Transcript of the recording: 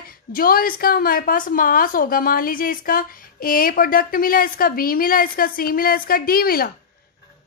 जो इसका हमारे पास मास होगा, मान लीजिए इसका ए प्रोडक्ट मिला, इसका बी मिला, इसका सी मिला, इसका डी मिला।